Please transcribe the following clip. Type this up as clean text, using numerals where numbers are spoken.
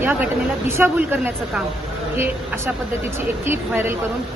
या घटनेला दिशाभूल करण्याचं काम हे अशा पद्धतीची एक क्लिप व्हायरल करून.